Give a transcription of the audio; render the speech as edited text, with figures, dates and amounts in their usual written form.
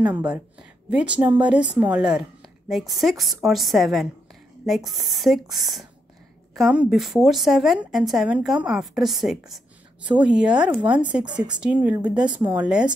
Number. Which number is smaller? Like 6 or 7? Like 6 come before 7 and 7 come after 6. So here 1 6 16 will be the smallest.